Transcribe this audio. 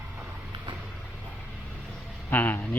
นี่